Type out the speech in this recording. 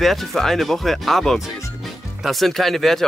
Werte für eine Woche, aber das sind keine Werte.